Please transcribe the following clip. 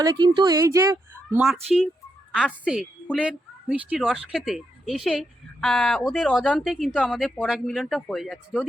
ফলে কিন্তু এই যে মাছি আসছে ফুলের মিষ্টি রস খেতে এসে ওদের অজান্তে কিন্তু আমাদের পরাগ মিলনটা হয়ে যাচ্ছে। যদি।